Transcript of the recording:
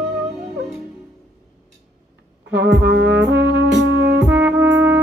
(no speech)